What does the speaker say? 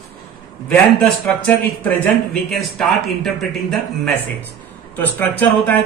When the structure is present, we can start interpreting the message. तो structure होता है।